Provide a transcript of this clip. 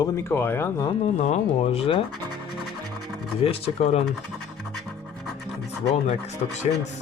Mikołaja, no, no, no, może. 200 koron. Dzwonek 100 tysięcy.